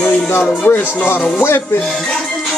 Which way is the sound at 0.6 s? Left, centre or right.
Left.